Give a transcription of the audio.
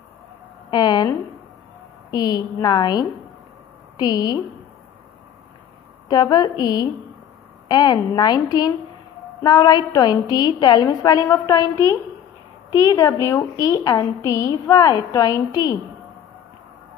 N E 9 T E E N 19. Now write 20. Tell me spelling of 20. T W E N T Y 20.